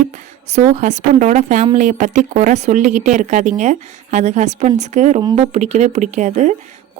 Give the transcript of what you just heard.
So ஹஸ்பண்டோட ஃபேமிலியை பற்றி குறை சொல்லிக்கிட்டே இருக்காதீங்க. அது ஹஸ்பண்ட்ஸ்க்கு ரொம்ப பிடிக்கவே பிடிக்காது.